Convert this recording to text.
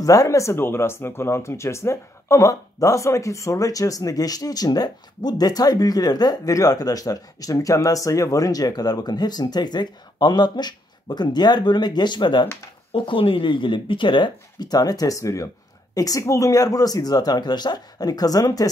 Vermese de olur aslında konu anlatım içerisinde. Ama daha sonraki sorular içerisinde geçtiği için de bu detay bilgileri de veriyor arkadaşlar. İşte mükemmel sayıya varıncaya kadar bakın hepsini tek tek anlatmış. Bakın diğer bölüme geçmeden o konuyla ilgili bir kere bir tane test veriyor. Eksik bulduğum yer burasıydı zaten arkadaşlar. Hani kazanım testi.